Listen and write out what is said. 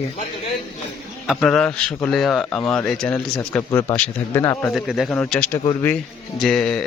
আপনারা সকলে আমার এই চ্যানেলটি সাবস্ক্রাইব করে পাশে থাকবেন। আপনাদেরকে দেখানোর চেষ্টা করবি যে।